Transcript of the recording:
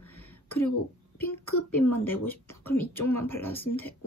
그리고 핑크빛만 내고 싶다. 그럼 이쪽만 발랐으면 되고.